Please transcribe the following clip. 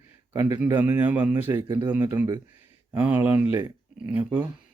കണ്ടിട്ടുണ്ട്, അന്ന് ഞാൻ വന്ന് ഷെയ്ക്കൻഡ് തന്നിട്ടുണ്ട്, ആ ആളാണല്ലേ. അപ്പോൾ.